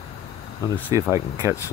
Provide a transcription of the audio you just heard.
I'm going to see if I can catch